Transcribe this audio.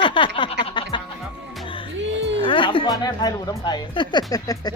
ถามก่อนแน่ ถ่ายรูปนำไผ